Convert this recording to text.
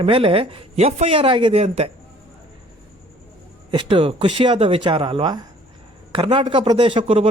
ಮೇಲೆ FIR ಆಗಿದೆ ಅಂತೆ. ಎಷ್ಟು ಖುಷಿಯಾದ ವಿಚಾರ ಅಲ್ವಾ? ಕರ್ನಾಟಕ ಪ್ರದೇಶ ಕುರುಬರ.